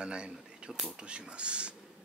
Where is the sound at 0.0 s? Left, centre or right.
Centre.